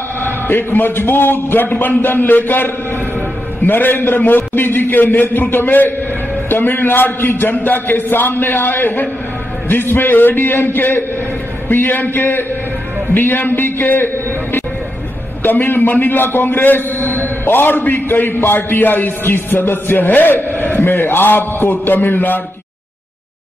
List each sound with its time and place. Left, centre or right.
0.2 s a man's voice: left